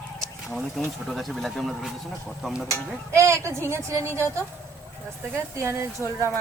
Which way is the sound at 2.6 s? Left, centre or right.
Right.